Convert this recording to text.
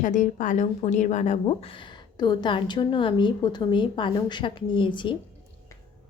স্বাদের পালং পনির বানাবো। তো তার জন্য আমি প্রথমে পালং শাক নিয়েছি।